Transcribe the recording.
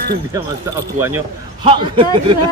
Dia masak akuanyo. Hak.